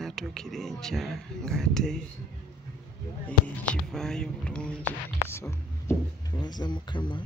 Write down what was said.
Atuukira enkya ng'ate kivaayo bulungi. So twebaza Mukama.